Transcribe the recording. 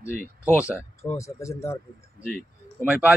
जी, ठोस है। ठोस है, वजनदार फूल है। जी, तो महिपाल।